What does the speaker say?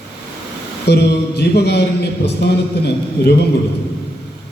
ഒരു ജീവകാരുണ്യ പ്രസ്ഥാനത്തിന് രൂപം കൊടുത്തു.